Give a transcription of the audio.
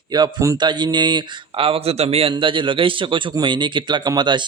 એવા ફૂમતાજીને આ વખતે તમે અંદાજે લગાવી શકો છો કે મહિને કેટલા કમાતા હશે.